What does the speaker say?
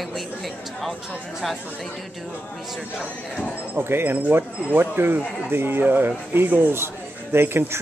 We picked All Children's Hospital. They do research over there. Okay, and what do the Eagles, they contribute?